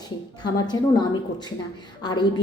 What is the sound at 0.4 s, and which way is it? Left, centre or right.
Speech, centre.